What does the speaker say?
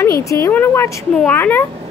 Honey, do you want to watch Moana?